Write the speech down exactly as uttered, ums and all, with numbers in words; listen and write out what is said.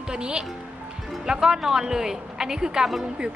ตัวนี้ แล้วก็นอนเลย อันนี้คือการบำรุงผิว